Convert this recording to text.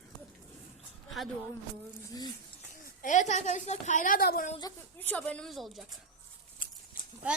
Hadi oğlum. Evet arkadaşlar, Kayra da abone olacak ve 3 abonemiz olacak.